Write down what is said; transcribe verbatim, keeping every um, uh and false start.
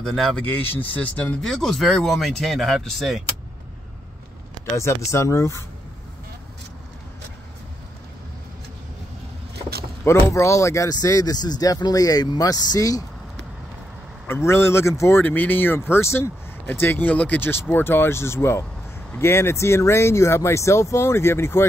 The navigation system. The vehicle is very well maintained, I have to say. It does have the sunroof. But overall, I gotta say, this is definitely a must-see. I'm really looking forward to meeting you in person and taking a look at your Sportage as well. Again, it's Ian Raine. You have my cell phone. If you have any questions,